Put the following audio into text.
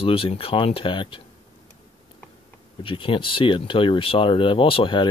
Losing contact, but you can't see it until you resolder it. I've also had